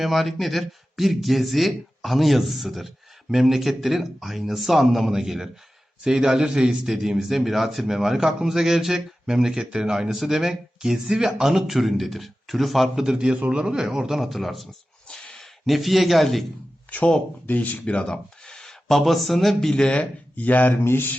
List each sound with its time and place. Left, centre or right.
0.0 s speech: centre
10.2 s speech: centre
11.5 s speech: centre
13.1 s a man's voice: centre
13.3 s a man's voice: right
14.1 s speech: centre
15.1 s a sound: centre
15.6 s speech: centre
17.4 s speech: left
17.8 s speech: left
18.4 s a sound: centre
18.9 s speech: centre
19.9 s speech: left
20.8 s speech: left